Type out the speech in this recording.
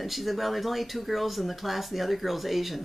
And she said, well, there's only two girls in the class and the other girl's Asian.